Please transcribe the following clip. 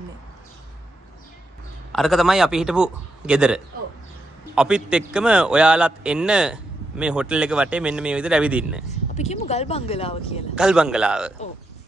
අරක තමයි අපි හිටපු ගෙදර. අපිත් එක්කම ඔයාලත් එන්න මේ හොටල් එක වටේ මෙන්න මේ විදිහට ඇවිදින්න. අපි කියමු ගල් බංගලාව කියලා. ගල් බංගලාව. ඔව්.